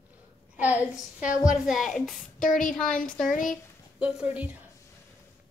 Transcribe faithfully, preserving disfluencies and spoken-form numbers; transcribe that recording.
Heads. So what is that? It's thirty times thirty? The thirty.